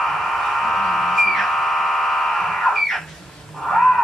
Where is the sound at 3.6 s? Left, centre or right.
Centre.